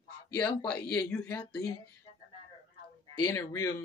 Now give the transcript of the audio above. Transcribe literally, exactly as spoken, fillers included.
Yeah, I'm quite. Yeah, you have to. He in a real.